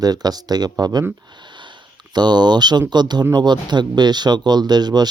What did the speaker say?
কাছ থেকে পাবেন। তো অসংখ্য ধন্যবাদ থাকবে সকল দেশবাসী।